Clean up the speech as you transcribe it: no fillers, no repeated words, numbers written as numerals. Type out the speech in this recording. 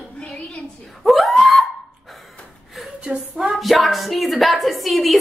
Married into. Just slapped Jacques Schnee's about to see these.